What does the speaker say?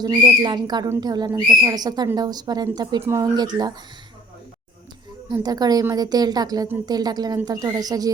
घेतलं आणि काढून ठेवल्यानंतर थोडंसं थंड होईपर्यंत पीठ मळून घेतलं. नंतर कढईमध्ये तेल टाकलं. तेल टाकल्यानंतर थोडंसं.